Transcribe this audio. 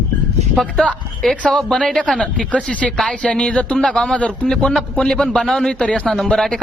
फक्त एक सवा बनाई देखा ना की कशी शे, काय शे. आणि जर तुमना गावमा जर तुमले कोणले पण बनाव नाही तर यसना नंबर आठे.